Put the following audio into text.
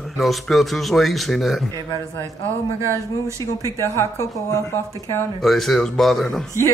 No spill too sway, you seen that? Everybody's like, oh my gosh, when was she gonna pick that hot cocoa up off the counter? Oh, they said it was bothering them. Yeah.